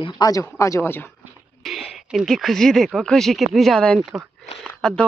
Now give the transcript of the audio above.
आ जाओ आ जाओ आ जाओ। इनकी खुशी देखो, खुशी कितनी ज़्यादा है इनको। और दो।